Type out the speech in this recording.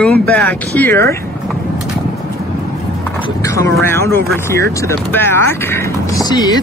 Room back here. Come around over here to the back seat.